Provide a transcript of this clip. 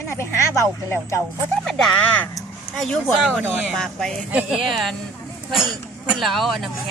น่ะไปหาเบากันแล้วเจ้าบ่ธรรมดา อายุบวชบ่ดอดปากไป ไอ้เอียนเพิ่นละเอาอันน้ำแข็ง